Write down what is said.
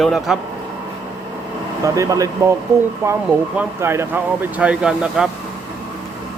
ยวนะครับ ตอนนี้เมล็ดบ่อกุ้งความหมูความไก่นะครับ เอาไปใช้กันนะครับ